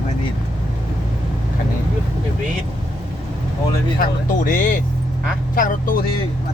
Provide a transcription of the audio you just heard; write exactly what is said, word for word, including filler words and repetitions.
ไม่นี่ คันนี้ ไม่วีด โทรเลยพี่ ช่างรถตู้ดิ ฮะ ช่างรถตู้ที่มา